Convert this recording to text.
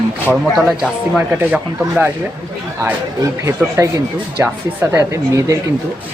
Dharmatala jersey মার্কেটে যখন তোমরা আসবে, আর এই ভেতরটাই কিন্তু জার্সির সাথে সাথে মেয়েদের কিন্তু।